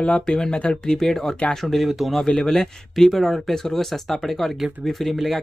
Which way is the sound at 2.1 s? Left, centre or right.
Centre.